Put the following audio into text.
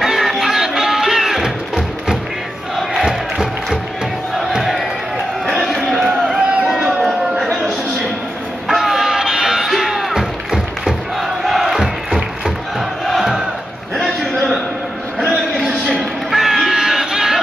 72番、東京都中野市出身、77番、神奈川県出身。